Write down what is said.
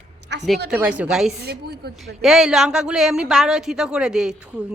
দেখতে পাইছো গাইস? এই লঙ্কাগুলো এমনি বার হয়ে থিতো করে দে।